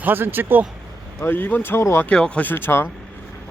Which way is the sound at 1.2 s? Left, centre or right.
Left.